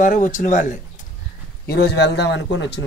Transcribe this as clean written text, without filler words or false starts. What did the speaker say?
ద్వారా వచ్చిన వాళ్ళే, ఈరోజు వెళ్దాం అనుకుని వచ్చిన.